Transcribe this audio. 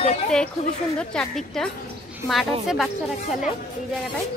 দেখতে খুবই সুন্দর, চারদিকটা মাঠ আছে, বাচ্চারা খেলে এই জায়গাটায়।